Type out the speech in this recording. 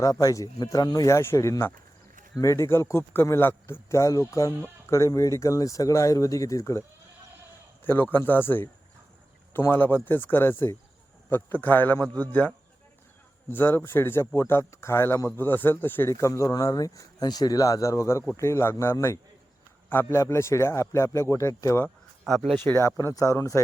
पाहिजे. मित्रांनो, ह्या शेळींना मेडिकल खूप कमी लागतं. त्या लोकांकडे मेडिकल नाही, सगळं आयुर्वेदिक आहे तिकडं. त्या लोकांचं असं आहे. तुम्हाला पण तेच करायचं आहे. फक्त खायला मजबूत द्या. जर शेळीच्या पोटात खायला मजबूत असेल तर शेळी कमजोर होणार नाही आणि शेळीला आजार वगैरे कुठलेही लागणार नाही. आपल्या आपल्या शेळ्या आपल्या आपल्या गोठ्यात ठेवा. आपल्या शेळ्या आपणच चारून.